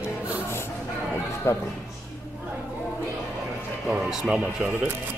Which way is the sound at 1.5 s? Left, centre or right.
Left.